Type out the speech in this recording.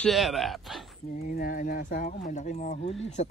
Shut up. Inaasahan ko malaki mga huli. Sa